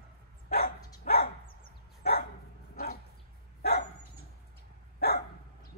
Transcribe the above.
(no speech)